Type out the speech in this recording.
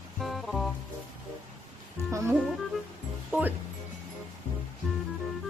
หอมหมู พูด